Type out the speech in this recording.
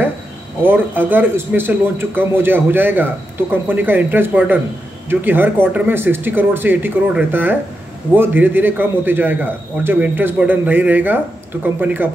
और अगर इसमें से लोन कम हो जाएगा तो कंपनी का इंटरेस्ट बर्डन जो कि हर क्वार्टर में 60 करोड़ से 80 करोड़ रहता है, वो धीरे धीरे कम होते जाएगा। और जब इंटरेस्ट बर्डन नहीं रहेगा तो कंपनी का।